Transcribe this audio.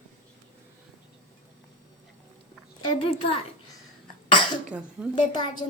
Öbür deterjan.